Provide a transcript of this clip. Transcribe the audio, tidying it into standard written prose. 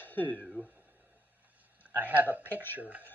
2, I have a picture.